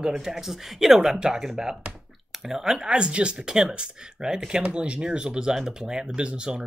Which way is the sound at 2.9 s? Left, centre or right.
Right.